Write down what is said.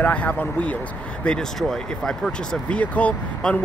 I have on wheels, they destroy. If I purchase a vehicle on